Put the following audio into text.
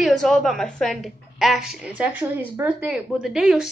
Video is all about my friend Ashton. It's actually his birthday. Well, the day you'll